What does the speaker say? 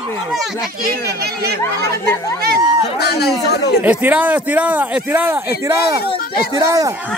Estirada, estirada, estirada, estirada, estirada.